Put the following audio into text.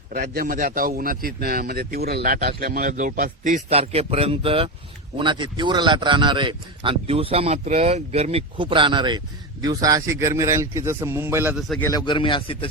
राज्यामध्ये आता उन्हाची म्हणजे तीव्र लाट असल्यामुळे जवळपास 30 तारखेपर्यंत उन्हाची तीव्र लाट राहणार आहे आणि दिवसा मात्र गरमी खूप राहणार आहे. दिवसा अशी गरमी राहील की जसं मुंबईला जसं गेल्यावर गरमी असते.